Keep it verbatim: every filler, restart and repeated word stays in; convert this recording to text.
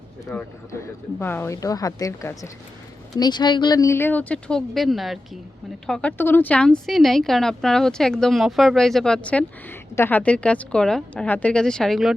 এটা আরেকটা হাতের কাছে। বা এটাও হাতের কাজের। মানে এই শাড়িগুলো নিলে হচ্ছে ঠকবেন না আর কি, মানে ঠকার তো কোনো চান্সই নাই, কারণ আপনারা হচ্ছে একদম অফার প্রাইসে পাচ্ছেন। এটা হাতের কাজ করা, আর হাতের কাজের শাড়িগুলোর।